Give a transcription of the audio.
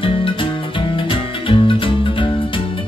(no speech)